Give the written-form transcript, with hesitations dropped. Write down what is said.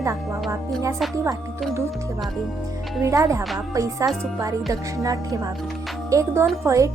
दाखवावा. पिण्यासाठी वाटीतून दूध ठेवावे. विडा द्यावा. पैसा, सुपारी, दक्षिणा ठेवावी. एक दोन फळे.